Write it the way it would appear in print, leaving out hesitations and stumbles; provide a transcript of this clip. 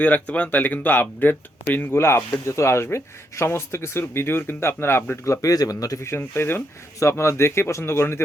দিয়ে রাখতে পারেন, তাহলে কিন্তু আপডেট প্রিন্টগুলো আপডেট যত আসবে সমস্ত কিছুর ভিডিওর কিন্তু আপনারা আপডেটগুলো পেয়ে যাবেন, নোটিফিকেশন পেয়ে যাবেন। সো আপনারা দেখে পছন্দ করে নিতে।